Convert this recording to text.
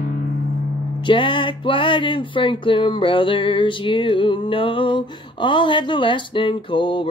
Jack, Dwight, and Franklin brothers, you know, all had the last name Colbert.